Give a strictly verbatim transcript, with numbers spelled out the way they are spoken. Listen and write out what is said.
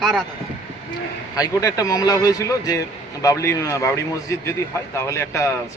কারা তারা? হাইকোর্টে একটা মামলা হয়েছিল যে বাবলি বাবরি মসজিদ যদি হয় তাহলে একটা।